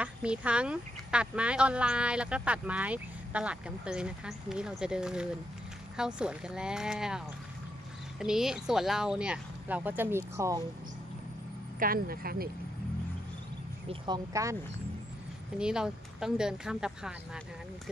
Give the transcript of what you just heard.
มีทั้งตัดไม้ออนไลน์ แล้วก็ตัดไม้ตลาดกำเตยนะคะทีนี้เราจะเดินเข้าสวนกันแล้ว อันนี้สวนเราเนี่ยเราก็จะมีคลอง กั้นนะคะนี่ มีคลองกั้น อันนี้เราต้องเดินข้ามสะพานมานะคะ